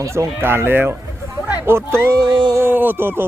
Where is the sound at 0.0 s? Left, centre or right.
Right.